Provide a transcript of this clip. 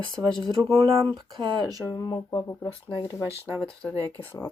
Inwestować w drugą lampkę, żebym mogła po prostu nagrywać nawet wtedy, jak jest noc.